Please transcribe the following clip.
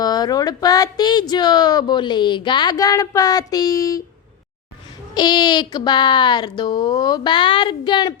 કરોડપતિ જો બોલેગા ગણપતિ. એક બાર, દો બાર ગણપતિ.